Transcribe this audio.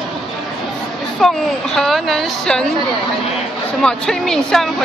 奉河南省什么催命三魂。